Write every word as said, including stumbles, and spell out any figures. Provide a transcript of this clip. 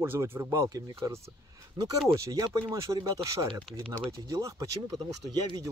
Использовать в рыбалке, мне кажется. Ну, короче, я понимаю, что ребята шарят, видно, в этих делах. Почему? Потому что я видел.